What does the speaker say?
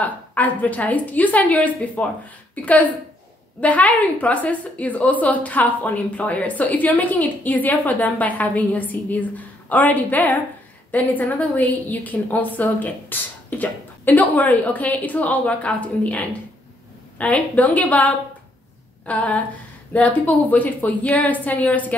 advertised, you send yours before, because the hiring process is also tough on employers. So if you're making it easier for them by having your CVs already there, then it's another way you can also get a job. And don't worry, okay? It will all work out in the end, right? Don't give up. There are people who've waited for years, 10 years to get